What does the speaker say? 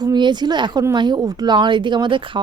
ঘুমিয়েছিল, এখন মাহি উঠলো। আর এদিকে আমাদের খাওয়া।